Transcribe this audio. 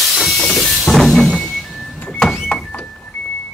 (no speech)